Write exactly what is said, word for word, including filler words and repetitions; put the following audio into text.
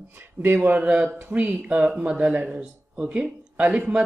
There were uh, three uh, madda letters. Okay, alif.